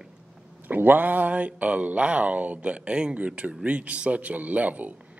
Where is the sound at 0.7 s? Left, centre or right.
Right.